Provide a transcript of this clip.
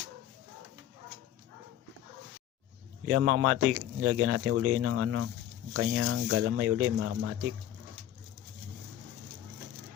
Yan mga kamatik, nilagyan natin uli ng ano, ang kanyang galamay uli mga kamatik.